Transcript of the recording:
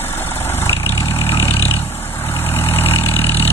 (no speech)